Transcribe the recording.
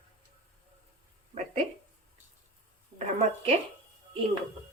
ಮತ್ತು ಘಮಕ್ಕೆ ಇಂಗು.